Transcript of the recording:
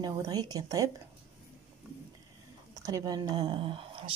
دغيا كيطيب تقريبا.